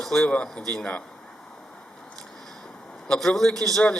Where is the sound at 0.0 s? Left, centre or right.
Centre.